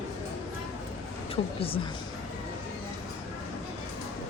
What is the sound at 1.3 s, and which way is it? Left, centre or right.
Speech, centre.